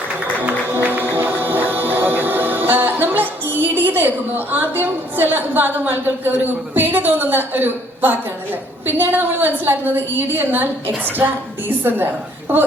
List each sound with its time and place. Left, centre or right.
0.4 s music: right
8.9 s a woman's voice: right